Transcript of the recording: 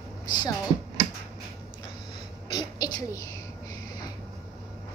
So, Italy.